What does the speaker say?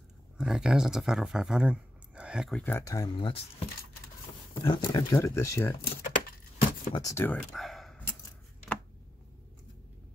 Alright guys, that's a Federal 500. Heck, we've got time. I don't think I've gutted this yet. Let's do it.